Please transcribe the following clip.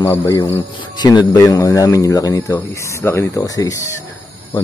Ba yung sinod ba yung ano namin, yung laki nito kasi is.